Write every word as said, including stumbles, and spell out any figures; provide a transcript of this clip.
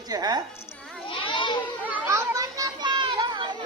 হ্যাঁ।